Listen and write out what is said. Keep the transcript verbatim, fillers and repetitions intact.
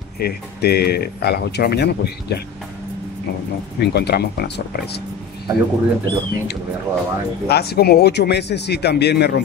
Este, a las ocho de la mañana, pues ya nos, nos encontramos con la sorpresa. ¿Había ocurrido anteriormente? ¿Lo había robado antes? Hace como ocho meses sí también me rompí.